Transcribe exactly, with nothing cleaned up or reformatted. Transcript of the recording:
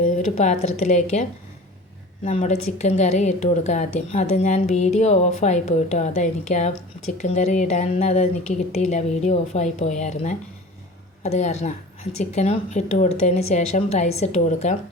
ഒരു പാത്രത്തിലേക്ക് നമ്മുടെ ചിക്കൻ കറി ഇട്ട് കൊടുക്കുക ആദ്യം. അത് ഞാൻ വീഡിയോ ഓഫായി പോയിട്ടോ, അതാ എനിക്ക് ആ ചിക്കൻ കറി ഇടാൻ അത് എനിക്ക് കിട്ടിയില്ല, വീഡിയോ ഓഫായി പോയായിരുന്നേ. അത് കാരണം ചിക്കനും ഇട്ട് കൊടുത്തതിന് ശേഷം റൈസ് ഇട്ട് കൊടുക്കാം.